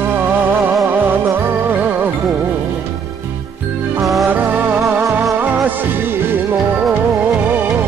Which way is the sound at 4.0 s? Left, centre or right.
Centre.